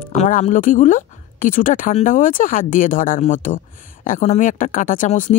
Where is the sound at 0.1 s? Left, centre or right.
Left.